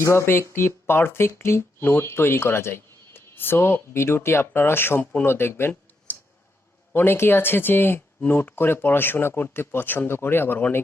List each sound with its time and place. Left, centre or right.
0.0 s speech: left